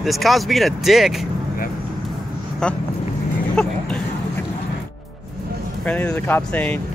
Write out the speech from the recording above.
This cop's being a dick. Huh? Apparently there's a cop saying,